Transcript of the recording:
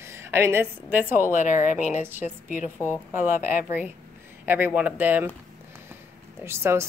I mean, this whole litter, I mean, it's just beautiful. I love every one of them. They're so